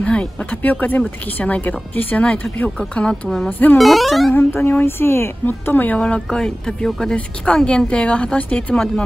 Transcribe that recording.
ない。まあ、タピオカ全部適してないけど、適してないタピオカかなと思います。でも抹茶も本当に美味しい。最も柔らかいタピオカです。期間限定が果たしていつまでな